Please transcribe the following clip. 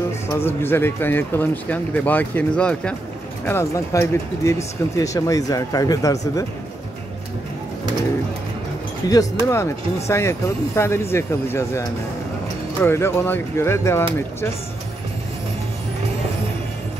Hazır güzel ekran yakalamışken, bir de bakiyemiz varken en azından kaybetti diye bir sıkıntı yaşamayız yani kaybederse de. Biliyorsun değil mi Ahmet? Bunu sen yakaladın, bir tane de biz yakalayacağız yani. Öyle ona göre devam edeceğiz.